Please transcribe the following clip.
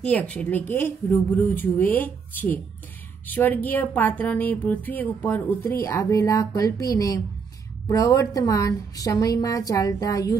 પ્રત્યક્ષ એટલે કે રૂબરૂ જુએ છે. સ્વર્ગીય પાત્રને પૃથ્વી ઉપર ઉતરી આવેલા કલ્પીને પ્રવર્તમાન સમયમાં ચાલતા યુદ્ધ.